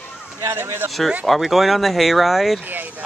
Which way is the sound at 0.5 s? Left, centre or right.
Right.